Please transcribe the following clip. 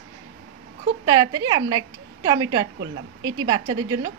খুব তাড়াতাড়ি আমরা একটি টমেটো অ্যাড করলাম। এটি বাচ্চাদের জন্য।